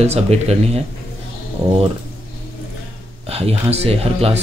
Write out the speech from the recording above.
Update करनी है और यहाँ से हर क्लास।